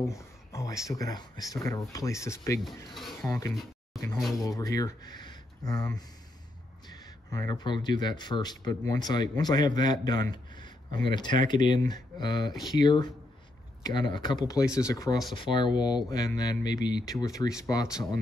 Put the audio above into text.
Oh, I still gotta replace this big honking fucking hole over here. All right, I'll probably do that first. But once I have that done, I'm gonna tack it in here, got a couple places across the firewall, and then maybe 2 or 3 spots on